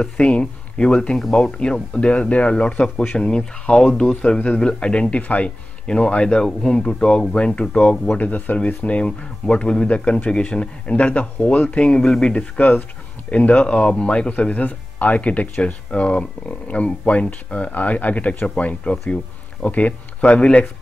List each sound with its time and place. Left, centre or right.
0.0 s speech: left
1.1 s speech: centre
1.4 s speech: centre